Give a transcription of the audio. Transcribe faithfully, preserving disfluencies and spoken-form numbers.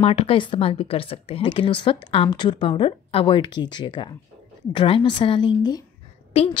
टमाटर का इस्तेमाल भी कर सकते हैं, लेकिन उस वक्त आमचूर पाउडर अवॉइड कीजिएगा। ड्राई मसाला लेंगे, तीन।